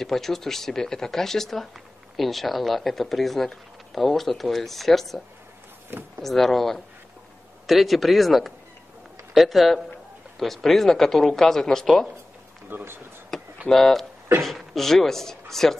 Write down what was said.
Почувствуешь в себе это качество, иншаллах, это признак того, что твое сердце здоровое. Третий признак, это, то есть признак, который указывает на что? На живость сердца.